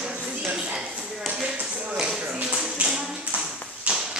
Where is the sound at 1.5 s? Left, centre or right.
Right.